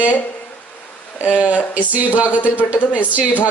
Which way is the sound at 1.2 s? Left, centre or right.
Right.